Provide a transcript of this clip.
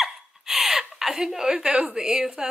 I didn't know if that was the end, so I